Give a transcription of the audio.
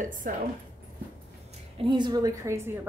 So, and he's really crazy about